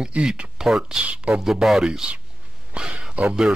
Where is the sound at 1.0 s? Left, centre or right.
Right.